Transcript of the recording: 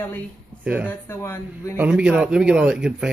Belly. So that's the one we need. Oh, let me get all that good fat.